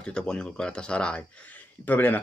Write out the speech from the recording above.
Partito buono col Galatasaray. Il problema è